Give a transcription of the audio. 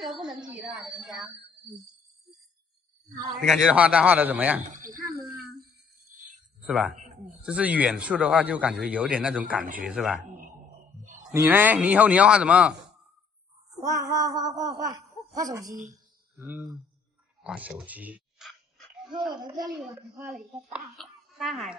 这个不能提的，你们家。你感觉画画的怎么样？好看吗？是吧？就是远处的话，就感觉有点那种感觉，是吧？你呢？你以后你要画什么？画手机。嗯，画手机。然后我在这里我还画了一个大海。